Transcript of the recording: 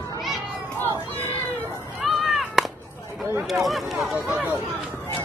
There you go. Go, go, go, go.